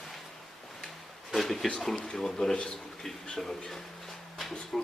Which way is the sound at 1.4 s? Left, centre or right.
Centre.